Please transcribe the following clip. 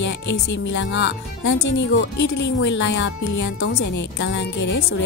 AC မီလန်ကလန်တီနီကိုအီတလီငွေလိုင်ယာဘီလီယံ30နဲ့ကမ်းလှမ်းခဲ့တယ်ဆိုတဲ့